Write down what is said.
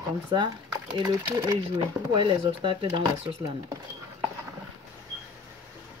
Comme ça, et le tout est joué. Vous voyez les obstacles dans la sauce là, non?